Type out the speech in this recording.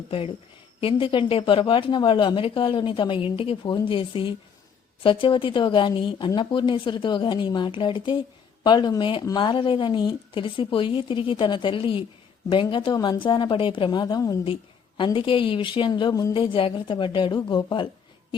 చెప్పాడు. ఎందుకంటే పొరపాటున వాళ్ళు అమెరికాలోని తమ ఇంటికి ఫోన్ చేసి సత్యవతితో గాని అన్నపూర్ణేశ్వరితో గాని మాట్లాడితే వాళ్ళు మారలేదని తెలిసిపోయి తిరిగి తన తల్లి బెంగతో మంచాన పడే ప్రమాదం ఉంది. అందుకే ఈ విషయంలో ముందే జాగ్రత్త పడ్డాడు గోపాల్.